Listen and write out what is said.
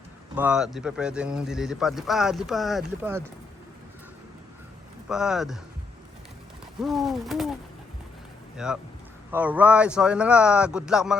Ba, di pa pwedeng dililipad. Lipad, lipad, lipad. Lipad. Woo, woo. Yep. Alright, so yun na nga. Good luck, mga